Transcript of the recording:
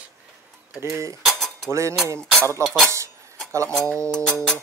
Jadi boleh ini parrot lovers kalau mau.